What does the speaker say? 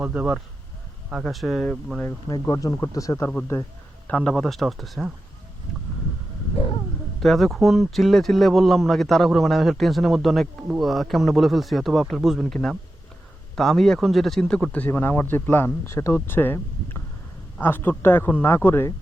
মধ্যে আবার আকাশে মানে মেঘ গর্জন করতেছে, তার মধ্যে ঠান্ডা বাতাসটা আসতেছে। হ্যাঁ, তো এতক্ষণ চিল্লে চিল্লে বললাম নাকি তাড়াহুড়ো, মানে আমি টেনশনের মধ্যে অনেক কেমনে বলে ফেলছি, অথবা আপনারা বুঝবেন কি না। তো আমি এখন যেটা চিন্তা করতেছি, মানে আমার যে প্ল্যান সেটা হচ্ছে আস্তরটা এখন না করে।